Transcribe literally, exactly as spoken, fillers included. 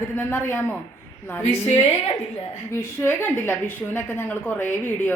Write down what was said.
ഇരുന്നെന്നറിയാമോ? വിഷുവേ കണ്ടില്ല. വിഷുവേ കണ്ടില്ല. വിഷുവിനൊക്കെ ഞങ്ങൾ കുറേ വീഡിയോ.